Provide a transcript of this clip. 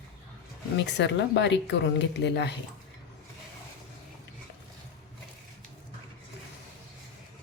मिक्सरला बारीक करून घेतलेलं आहे.